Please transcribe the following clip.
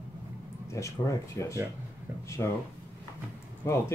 That's correct, yes. Yeah. So, well,